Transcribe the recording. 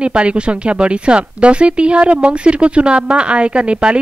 नेपालीको संख्या बढी छ। दशैं तिहार र मंसिरको चुनावमा आएका नेपाली।